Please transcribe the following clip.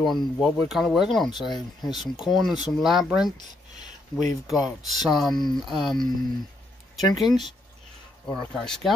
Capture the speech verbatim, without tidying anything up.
On what we're kind of working on. So here's some corn and some labyrinth. We've got some um, Tomb Kings, Uruk-hai Scout.